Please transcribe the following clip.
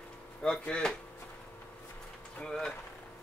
Okay.